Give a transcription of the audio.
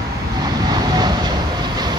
(no speech)